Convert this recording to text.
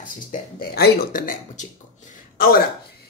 Asistente. Ahí lo tenemos, chicos. Ahora,